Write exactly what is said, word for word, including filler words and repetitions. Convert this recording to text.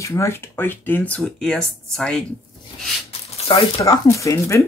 Ich möchte euch den zuerst zeigen. Da ich Drachenfan bin,